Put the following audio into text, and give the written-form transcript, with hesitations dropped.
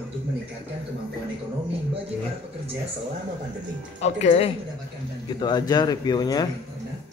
Untuk meningkatkan kemampuan ekonomi bagi para pekerja selama pandemi. Oke, gitu aja reviewnya.